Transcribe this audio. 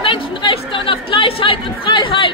Menschenrechte und auf Gleichheit und Freiheit.